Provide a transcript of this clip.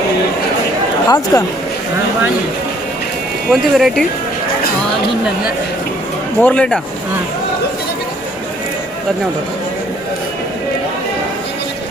हाच का? कोणती व्हेरायटी? मोरलेटा. धन्यवाद.